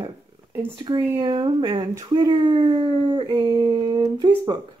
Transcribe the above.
Instagram and Twitter and Facebook.